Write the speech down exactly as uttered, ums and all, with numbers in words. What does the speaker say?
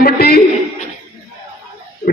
Committee.